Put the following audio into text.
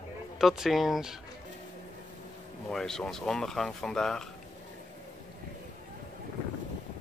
Tot ziens. Mooie zonsondergang vandaag.